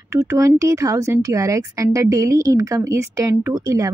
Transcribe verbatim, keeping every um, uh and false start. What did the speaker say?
to twenty thousand T R X and the daily income is ten to eleven.